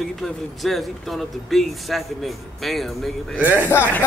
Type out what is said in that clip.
He played for the Jets. He throwing up the B, sack a nigga. Bam, nigga.